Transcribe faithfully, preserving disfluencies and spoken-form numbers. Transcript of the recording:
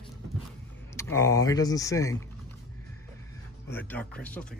Oh, he doesn't sing. Well, that dark crystal thing.